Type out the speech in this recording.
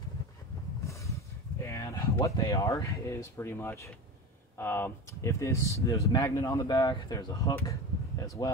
And what they are is pretty much, if there's a magnet on the back, there's a hook as well.